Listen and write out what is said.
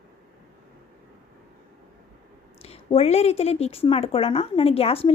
ಒಳ್ಳೆ ರೀತಿಯಲ್ಲಿ ಮಿಕ್ಸ್ ಮಾಡ್ಕೊಳ್ಳೋಣ. ನಾನು ಗ್ಯಾಸ್ ಮೇಲೆ.